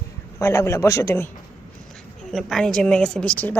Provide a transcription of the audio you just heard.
ময়লাগুলো। বসো তুমি, এখানে পানি জমে গেছে বৃষ্টির।